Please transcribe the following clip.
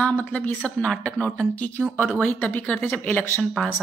मतलब ये सब नाटक नौटंकी क्यों, और वही तभी करते हैं जब इलेक्शन पास।